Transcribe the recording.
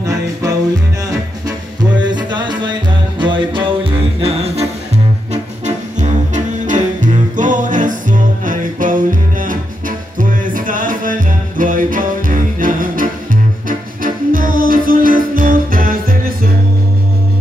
Ay, Paulina, tú estás bailando, ay, Paulina. De mi corazón, ay, Paulina, tú estás bailando, ay, Paulina. No son las notas del sol.